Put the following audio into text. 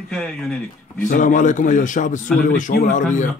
السلام عليكم أيها الشعب السوري والشعوب العربية.